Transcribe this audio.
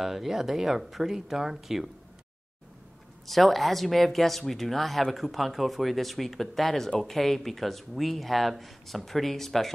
Yeah, they are pretty darn cute. So as you may have guessed, we do not have a coupon code for you this week, but that is okay because we have some pretty special